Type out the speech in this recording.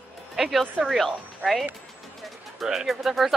It feels surreal, right? Right. Here for the first